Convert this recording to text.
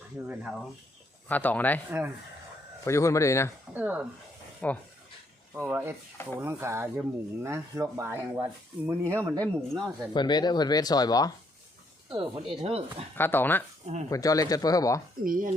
อยู่เป็นเฮา ผ้าตองได้ เออ พออยู่หุ่นบ่ดีนะ เออ โอ้ เพราะว่าเอ็ดโผลังกาจะหมุงนะลอกบาแห่งวัดมื้อนี้เฮ้อมันได้หมุงเนาะซั่น เพิ่นเวทซอยบ่ เออเพิ่นเอ็ดเฮ้อ ผ้าตองนะเพิ่นจอเล็กจอดเปิ้ลบ่ มีอัน